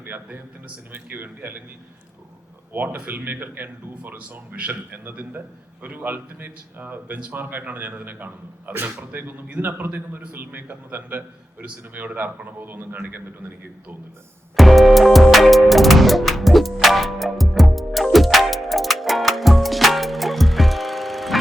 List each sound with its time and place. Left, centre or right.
0.0 s speech: right
2.7 s speech: right
14.5 s music: centre